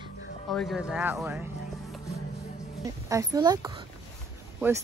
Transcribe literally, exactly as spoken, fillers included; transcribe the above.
Oh, we go that way. I feel like we're